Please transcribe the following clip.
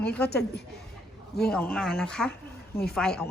นี้ก็จะ ยิงออกมานะคะ มีไฟออก